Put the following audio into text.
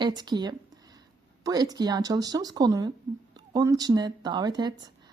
Etkiyi, bu etkiyi, yani çalıştığımız konuyu onun içine davet et.